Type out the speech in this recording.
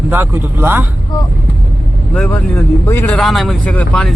दाखवतो तुला हा? हो. लय भरली नदी बघ, इकडे रानामध्ये सगळं पाणी.